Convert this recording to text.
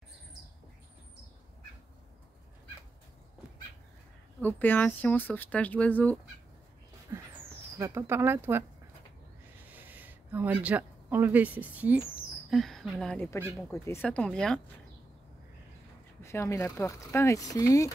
Opération sauvetage d'oiseaux. Va pas par là, toi. On va déjà enlever ceci. Voilà, elle n'est pas du bon côté. Ça tombe bien. Je vais fermer la porte par ici.